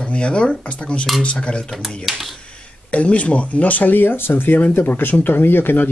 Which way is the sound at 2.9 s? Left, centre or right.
Left.